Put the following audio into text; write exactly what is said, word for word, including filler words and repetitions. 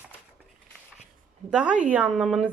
Daha iyi anlamanız.